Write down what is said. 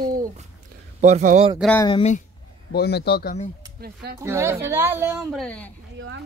Por favor, grábeme a mí. Voy, me toca a mí. Dale, hombre.